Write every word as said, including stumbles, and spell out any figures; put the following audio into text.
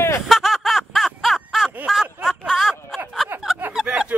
Give it back to